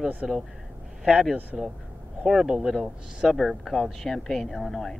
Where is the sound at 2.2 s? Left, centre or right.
Centre.